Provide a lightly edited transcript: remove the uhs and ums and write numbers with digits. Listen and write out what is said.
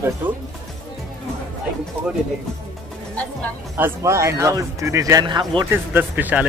I forgot your name. Asma. Asma and how is Tunisia and what is the speciality?